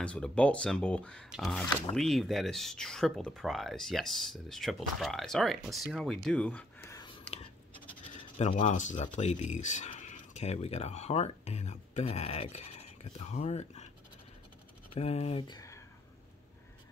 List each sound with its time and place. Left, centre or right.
0.0 s speech: centre
8.4 s speech: left
15.0 s speech: left